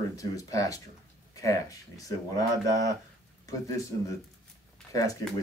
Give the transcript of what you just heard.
To his pastor, cash. And he said, when I die, put this in the casket with.